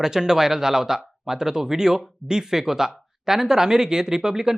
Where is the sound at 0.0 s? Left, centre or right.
Centre.